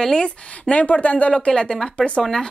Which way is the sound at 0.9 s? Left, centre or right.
Left.